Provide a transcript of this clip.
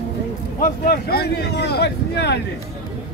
Возложили и подняли.